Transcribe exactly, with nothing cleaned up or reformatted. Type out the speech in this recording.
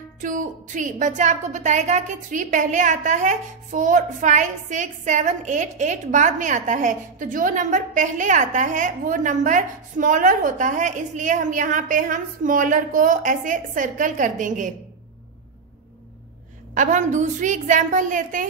two three. बच्चा आपको बताएगा कि थ्री पहले आता है, four five six seven eight, eight बाद में आता है। तो जो नंबर पहले आता है वो नंबर स्मॉलर होता है, इसलिए हम यहाँ पे हम स्मॉलर को ऐसे सर्कल कर देंगे। अब हम दूसरी एग्जाम्पल लेते हैं।